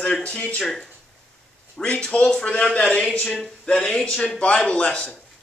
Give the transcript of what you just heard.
Their teacher retold for them that ancient Bible lesson.